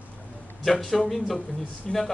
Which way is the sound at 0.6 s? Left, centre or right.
Centre.